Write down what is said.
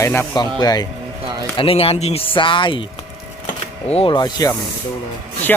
นับกองเปลือย อันนี้งานยิงทราย โอ้รอยเชื่อม ดูเลย เชื่อม